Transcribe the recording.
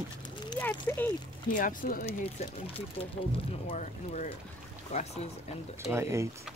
Yes, 8. He absolutely hates it when people hold an oar and wear glasses and a July 8th.